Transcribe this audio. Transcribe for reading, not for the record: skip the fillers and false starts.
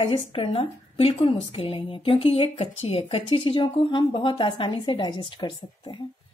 Digest करना बिल्कुल मुश्किल नहीं है, क्योंकि ये कच्ची है। कच्ची चीज़ों को हम बहुत आसानी से डाइजेस्ट कर सकते हैं।